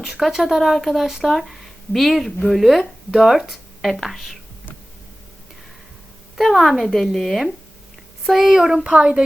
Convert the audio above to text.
Kaç eder arkadaşlar? 1 bölü 4 eder. Devam edelim. Sayıyorum payda.